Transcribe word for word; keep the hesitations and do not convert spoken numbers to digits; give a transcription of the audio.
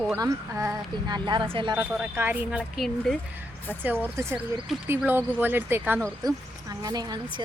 പോകണം. പിന്നെ അല്ലറ ചില്ലറ കുറേ കാര്യങ്ങളൊക്കെ ഉണ്ട്. പക്ഷേ ഓർത്ത് ചെറിയൊരു കുട്ടി വ്ളോഗ് പോലെ എടുത്തേക്കാന്ന് ഓർത്ത് അങ്ങനെയാണ്.